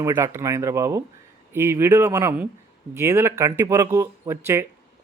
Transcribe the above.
మీ doctor Nagendra Babu. ఈ వీడియోలో మనం గేదెల కంటి పొరకు వచ్చే